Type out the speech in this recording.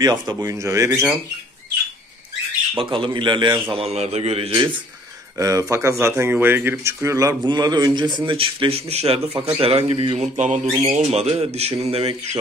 Bir hafta boyunca vereceğim. Bakalım ilerleyen zamanlarda göreceğiz. Fakat zaten yuvaya girip çıkıyorlar. Bunları öncesinde çiftleşmişlerdi fakat herhangi bir yumurtlama durumu olmadı. Dişinin demek ki şu